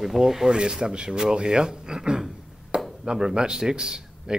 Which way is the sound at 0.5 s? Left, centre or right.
Right.